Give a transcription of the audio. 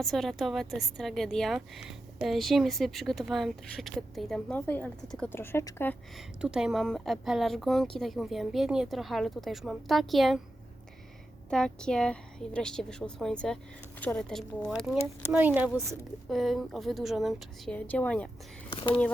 Co ratować, to jest tragedia. Ziemię sobie przygotowałem troszeczkę, tutaj dam nowej, ale to tylko troszeczkę. Tutaj mam pelargonki, tak jak mówiłem, biednie trochę, ale tutaj już mam takie, takie i wreszcie wyszło słońce. Wczoraj też było ładnie. No i nawóz o wydłużonym czasie działania, ponieważ